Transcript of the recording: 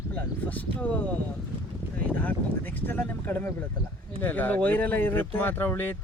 ಅಲ್ಲ, ಅದು ಫಸ್ಟು ಇದು ಹಾಕ್ಬೇಕು, ನೆಕ್ಸ್ಟ್ ಎಲ್ಲ ನಿಮ್ಗೆ ಕಡಿಮೆ ಬೀಳುತ್ತಲ್ಲ. ಇಲ್ಲ. ವೈರೆಲ್ಲ ಇರುತ್ತೆ. ಮಾತ್ರ ಉಳಿಯುತ್ತೆ.